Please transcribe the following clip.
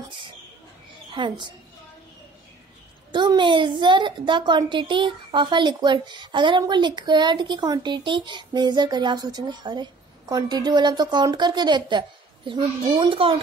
Hands. To measure the quantity of a liquid, अगर हमको liquid की क्वांटिटी major करिए, आप सोचेंगे अरे क्वांटिटी मतलब तो काउंट करके देखते हैं, इसमें बूंद काउंट।